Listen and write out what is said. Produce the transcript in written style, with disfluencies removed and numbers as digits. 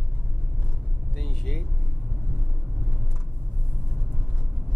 Tem jeito.